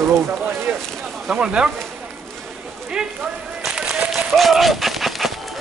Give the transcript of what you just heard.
Road. Someone there?